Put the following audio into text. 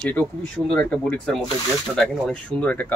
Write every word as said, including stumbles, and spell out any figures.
এটাও খুবই সুন্দর একটা বুটিক্সের মধ্যে ড্রেসটা দেখেন, অনেক সুন্দর একটা।